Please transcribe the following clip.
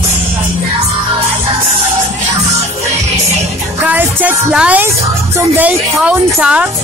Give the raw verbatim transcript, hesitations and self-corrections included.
K F Z live zum Weltfrauentag.